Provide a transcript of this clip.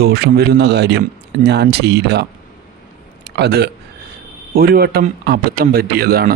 ദോഷം വരുന്ന കാര്യം ഞാൻ ചെയ്യില്ല. അത് ഒരു വട്ടം അബദ്ധം പറ്റിയതാണ്.